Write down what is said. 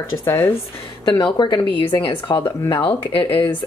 Purchases. The milk we're going to be using is called Melk. It is